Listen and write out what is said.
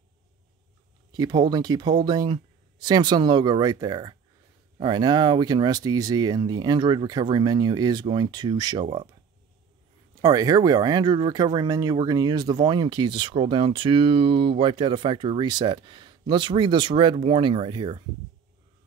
Keep holding, keep holding. Samsung logo right there. All right, now we can rest easy and the Android recovery menu is going to show up. All right, here we are, Android recovery menu. We're going to use the volume keys to scroll down to wipe data factory reset. Let's read this red warning right here.